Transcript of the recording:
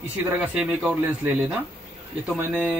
इसी तरह का सेम एक और लेंस ले लेना। ये तो मैंने